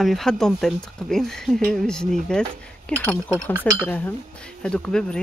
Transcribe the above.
عاملين بحال الدونتيل مثقبين بالجنيبات، كيحمقوا ب5 دراهم. هادو كبابرين.